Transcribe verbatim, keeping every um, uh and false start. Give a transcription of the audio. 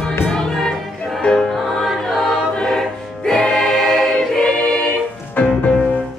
Over, come on over, baby.